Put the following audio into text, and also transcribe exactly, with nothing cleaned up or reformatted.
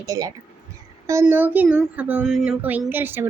കേട്ടോ. അപ്പോൾ നോക്കിയിരുന്നു. അപ്പം നമുക്ക് ഭയങ്കര ഇഷ്ടപ്പെട്ടു.